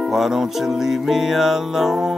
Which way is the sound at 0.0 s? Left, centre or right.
Centre.